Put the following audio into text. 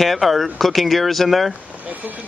Our cooking gear is in there? Yeah, cooking.